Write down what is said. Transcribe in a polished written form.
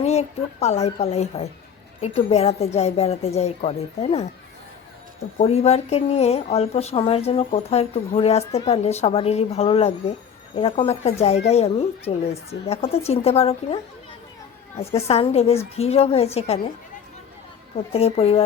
একটু পালাই পালাই হয়, একটু বেড়াতে যায় বেড়াতে যাই করে, তাই না? তো পরিবারকে নিয়ে অল্প সময়ের জন্য কোথাও একটু ঘুরে আসতে পারলে সবারই ভালো লাগবে। এরকম একটা জায়গায় আমি চলে এসেছি। দেখো তো চিনতে পারো কি না। আজকে সানডে, বেশ ভিড়ও হয়েছে এখানে, প্রত্যেকে পরিবার।